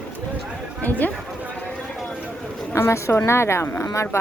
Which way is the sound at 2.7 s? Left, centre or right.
Left.